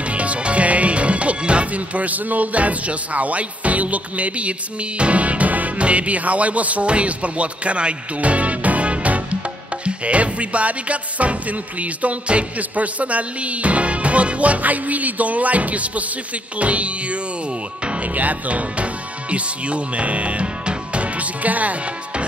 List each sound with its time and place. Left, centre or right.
0.0 s music: right
19.3 s speech: right